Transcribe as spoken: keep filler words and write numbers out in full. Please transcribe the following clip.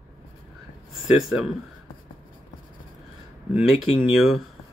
System making you.